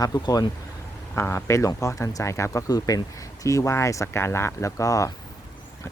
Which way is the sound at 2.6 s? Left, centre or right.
Left.